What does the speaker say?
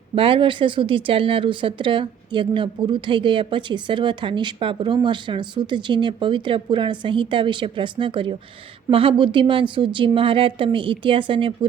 12 વર્ષ સુધી ચાલનારું સત્રયજ્ઞ પૂરું થઈ ગયા પછી સર્વથા નિષ્પાપ રોમહર્ષણ સૂતજીને પવિત્ર પુરાણ સંહિતા વિશે પ્રશ્ન કર્યો. મહાબુદ્ધિમાન સૂતજી મહારાજ, તમે ઇતિહાસ અને